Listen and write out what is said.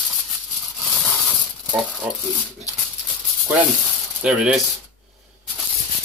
Oh. Hvor er den? There it is.